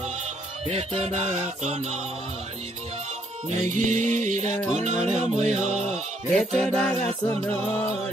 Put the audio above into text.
Kete ndagaconorithio. Nĩaigire ona ũrĩa mwĩhokete ndagaconorithio.